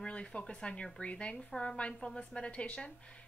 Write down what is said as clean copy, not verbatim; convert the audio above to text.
Really focus on your breathing for our mindfulness meditation.